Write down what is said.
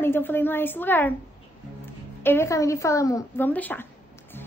Então eu falei, não é esse lugar. Eu e a Camille falamos, vamos deixar.